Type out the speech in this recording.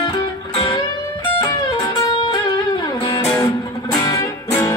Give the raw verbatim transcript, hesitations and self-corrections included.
(no speech)